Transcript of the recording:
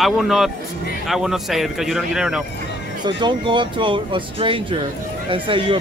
I will not say it because you never know. So don't go up to a stranger and say you're